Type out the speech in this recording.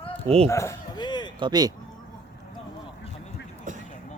오. 까비.